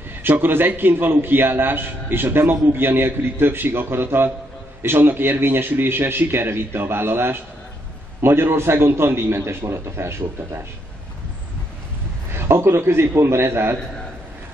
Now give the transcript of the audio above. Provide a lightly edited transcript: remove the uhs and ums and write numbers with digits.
És akkor az egyként való kiállás és a demagógia nélküli többség akarata és annak érvényesülése sikerre vitte a vállalást, Magyarországon tandíjmentes maradt a felsőoktatás. Akkor a középpontban ez állt,